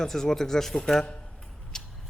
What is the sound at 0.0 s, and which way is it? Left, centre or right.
Speech, centre.